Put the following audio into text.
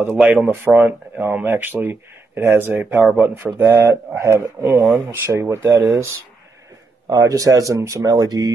The light on the front, actually, it has a power button for that. I have it on. I'll show you what that is. It just has some LED.